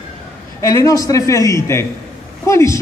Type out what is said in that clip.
E le nostre ferite, quali sono?